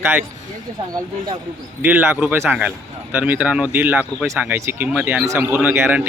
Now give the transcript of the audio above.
काय? यांचे सांगायला 1.5 लाख रुपये. 1.5 लाख रुपये सांगायला. तर मित्रांनो, 1.5 लाख रुपये सांगायची किंमत आहे आणि संपूर्ण गॅरंटी.